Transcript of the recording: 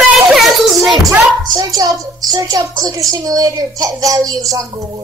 Cancels me, bro. Search up Clicker Simulator pet values on Google.